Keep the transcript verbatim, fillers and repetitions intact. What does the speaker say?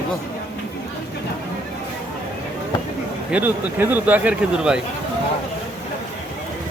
খেজুর তো খেজুর তো একের খেজুর ভাই।